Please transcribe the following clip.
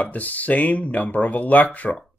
Have the same number of electrons.